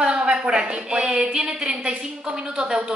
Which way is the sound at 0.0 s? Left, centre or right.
Right.